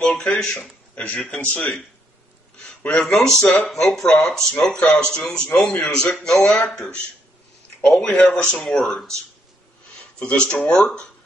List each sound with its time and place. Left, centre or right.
0.0 s speech: centre
0.6 s speech: centre
2.6 s a sound: centre
3.0 s speech: centre
7.8 s speech: centre
8.2 s speech: centre
8.6 s speech: centre
10.1 s speech: centre